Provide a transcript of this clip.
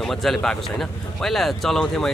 मजाले पाएको छैन। पहिला चलाउँथेँ मैले।